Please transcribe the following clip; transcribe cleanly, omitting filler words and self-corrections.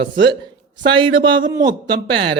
Side ഭാഗം മൊത്തം.